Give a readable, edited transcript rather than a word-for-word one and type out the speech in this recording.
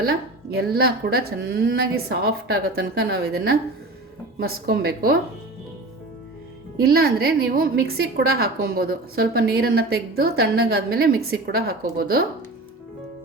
ಎಲ್ಲ ಕೂಡ ಚೆನ್ನಾಗಿ ಸಾಫ್ಟ್ ಆಗೋ ತನಕ ನಾವು ಇದನ್ನು ಮಸ್ಕೊಬೇಕು. ಇಲ್ಲ ಅಂದರೆ ನೀವು ಮಿಕ್ಸಿಗೆ ಕೂಡ ಹಾಕೊಬೋದು. ಸ್ವಲ್ಪ ನೀರನ್ನು ತೆಗೆದು ತಣ್ಣಗಾದ್ಮೇಲೆ ಮಿಕ್ಸಿಗೆ ಕೂಡ ಹಾಕೋಬೋದು.